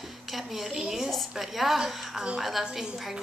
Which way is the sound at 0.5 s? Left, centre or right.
Centre.